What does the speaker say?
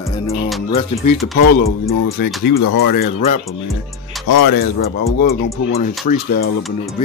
And rest in peace to Polow, you know what I'm saying? Because he was a hard-ass rapper, man. Hard-ass rapper. I was going to put one of his freestyle up in the